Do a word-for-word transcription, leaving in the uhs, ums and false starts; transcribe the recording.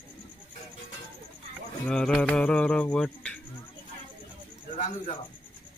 ର ର ର ର ର ୱେଟ୍।